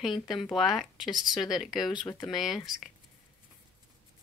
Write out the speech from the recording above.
Paint them black just so that it goes with the mask.